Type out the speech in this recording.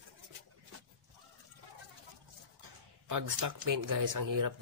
Pag stock paint guys, ang hirap.